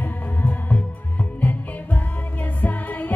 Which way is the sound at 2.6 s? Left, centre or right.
Left.